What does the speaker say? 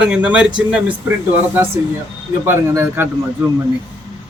இந்த மாதிரி சின்ன மிஸ்பிரிண்ட் வரதான் செய்யும். இங்கே பாருங்க, இந்த காட்டுமா ஜூம் பண்ணி.